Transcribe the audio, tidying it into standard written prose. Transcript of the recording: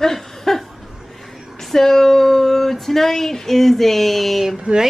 So tonight is a